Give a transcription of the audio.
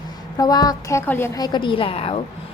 เพราะว่าแค่เขาเลี้ยงให้ก็ดีแล้ว